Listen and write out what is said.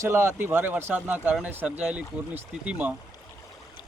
છેલ્લા અતિ ભારે વરસાદના કારણે સર્જાયેલી પૂરની સ્થિતિમાં.